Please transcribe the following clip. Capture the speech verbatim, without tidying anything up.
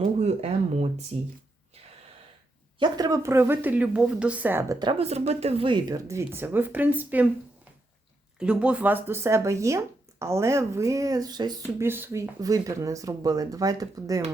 Емоцій. Як треба проявити любов до себе? Треба зробити вибір. Дивіться, ви, в принципі, любов у вас до себе є, але ви щось собі свій вибір не зробили. Давайте подивимося.